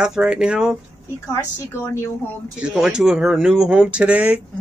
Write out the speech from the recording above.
Right now? Because she go new home today. She's going to her new home today.